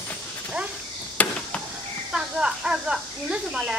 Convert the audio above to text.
哎，大哥、二哥，你们怎么来？